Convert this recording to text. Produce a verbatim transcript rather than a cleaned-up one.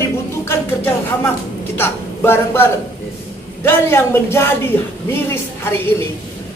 Dibutuhkan kerja sama kita bareng-bareng. Dan yang menjadi miris hari ini,